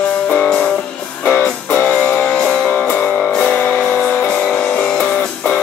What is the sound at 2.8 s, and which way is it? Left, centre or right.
Music, left.